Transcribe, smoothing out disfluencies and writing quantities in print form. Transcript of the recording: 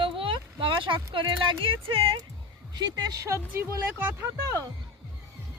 তবু বাবা শখ করে লাগিয়েছে, শীতের সবজি বলে কথা তো।